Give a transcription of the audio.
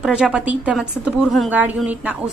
પ્રજાપતિ તેમજ સિદ્ધપુર હોમગાર્ડ યુનિટના.